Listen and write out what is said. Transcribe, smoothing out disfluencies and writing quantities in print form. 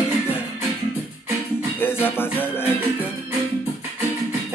Eza pa sebe.